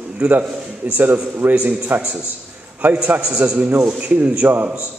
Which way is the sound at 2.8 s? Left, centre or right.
Right.